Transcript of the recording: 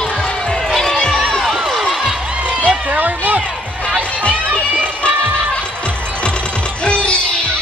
Look, Taylor, look!